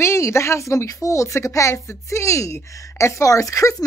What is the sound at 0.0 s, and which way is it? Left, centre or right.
A woman's voice, left.